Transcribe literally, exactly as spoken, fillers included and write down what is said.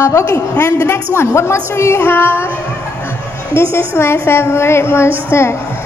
Okay, and the next one, what monster do you have? This is my favorite monster.